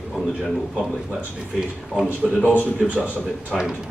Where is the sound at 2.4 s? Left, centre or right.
Left.